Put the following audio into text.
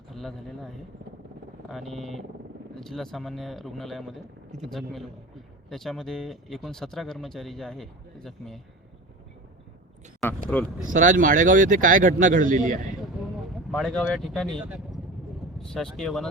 हल्ला झालेला आहे आणि जिल्हा सामान्य रुग्णालयामध्ये जखमी लोक, त्याच्यामध्ये एकूण 17 कर्मचारी जे आहे ते जखमी आहे. सर, आज माळेगाव येथे काय घटना घडलेली आहे? माळेगाव या ठिकाणी शासकीय वन.